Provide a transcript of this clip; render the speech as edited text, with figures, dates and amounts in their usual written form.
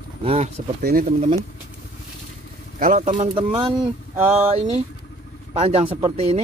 Nah, seperti ini teman-teman. Kalau teman-teman ini panjang seperti ini.